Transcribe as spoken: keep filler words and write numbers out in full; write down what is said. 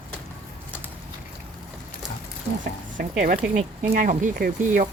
ครับ สังเกตว่าเทคนิคง่ายๆของพี่คือพี่ยก